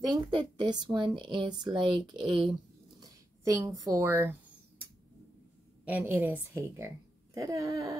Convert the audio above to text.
Think that this one is like a thing for, and it is Haiger. Ta-da!